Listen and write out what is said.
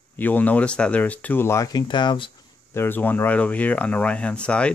You will notice that there is two locking tabs. There's one right over here on the right hand side.